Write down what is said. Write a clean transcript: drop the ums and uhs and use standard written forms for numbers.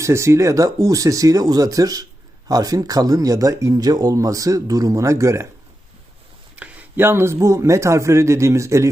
Sesiyle ya da U sesiyle uzatır. Harfin kalın ya da ince olması durumuna göre. Yalnız bu met harfleri dediğimiz elif,